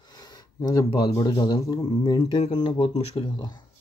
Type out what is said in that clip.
यार जब बाल बड़े जाते हैं तो उनको मेंटेन करना बहुत मुश्किल होता है।